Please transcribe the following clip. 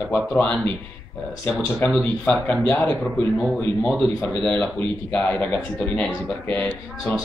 34 anni, stiamo cercando di far cambiare proprio il modo di far vedere la politica ai ragazzi torinesi, perché sono